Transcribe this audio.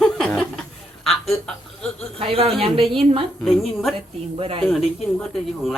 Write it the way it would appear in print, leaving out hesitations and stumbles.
ครับ อะเอออะเออเออ ใครเว้าหยังได้ยินมั้ย ได้ยินเบิด แต่ติงบ่ได้ เออได้ยินเบิดเลยอยู่ข้าง